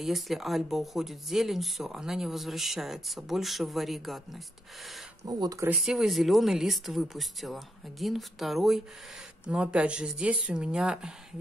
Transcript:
Если альба уходит в зелень, все, она не возвращается больше в варьегатность. Ну вот, красивый зеленый лист выпустила. Один, второй. Но опять же, здесь у меня,